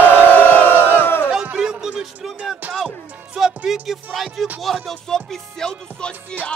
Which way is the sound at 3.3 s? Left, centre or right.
Centre.